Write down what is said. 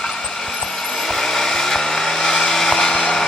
(no speech)